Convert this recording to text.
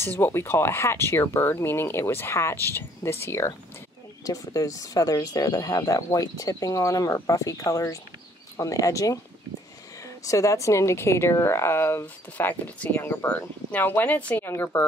This is what we call a hatch year bird, meaning it was hatched this year. Different those feathers there that have that white tipping on them or buffy colors on the edging. So that's an indicator of the fact that it's a younger bird. Now, when it's a younger bird,